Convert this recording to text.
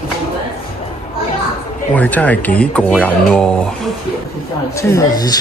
喂，真係幾過癮喎！即係以前。